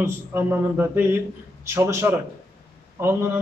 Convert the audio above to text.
Anlamında değil, çalışarak, alnının